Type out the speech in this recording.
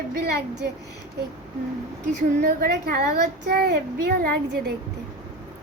হেব্বি লাগছে, কি সুন্দর করে খেলা করছে, আর হেব্বিও লাগছে দেখতে।